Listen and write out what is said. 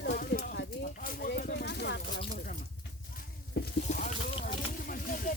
అది అయిపోయినాక.